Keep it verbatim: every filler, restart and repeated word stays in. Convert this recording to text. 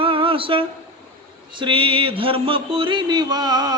శ్రీ ధర్మపురి నివాస.